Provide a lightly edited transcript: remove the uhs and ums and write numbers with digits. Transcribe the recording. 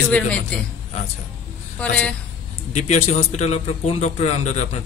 ইউটিউবের মধ্যে। আচ্ছা, পরে ডিপিআরসি হসপিটাল আপনার কোন ডক্টরের আন্ডারে আপনার?